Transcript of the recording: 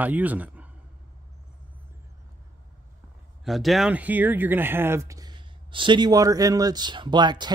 Not using it. Now down here, you're going to have city water inlets, black